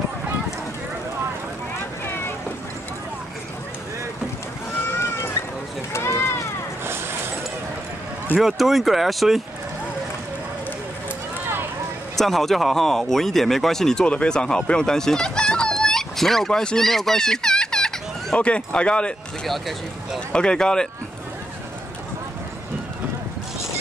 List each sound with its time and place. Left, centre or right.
5.0 s cat: left
5.9 s run: left
8.4 s speech: centre
12.2 s speech: centre
20.3 s speech: centre